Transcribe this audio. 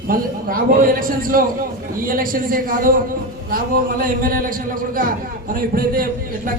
మళ్ళీ రాబోయే ఎలక్షన్స్లో, ఈ ఎలక్షన్సే కాదు, రాబో మళ్ళీ ఎమ్మెల్యే ఎలక్షన్లో కూడా మనం ఇప్పుడైతే ఎట్లా.